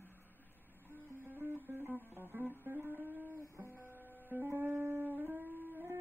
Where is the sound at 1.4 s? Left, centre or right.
Right.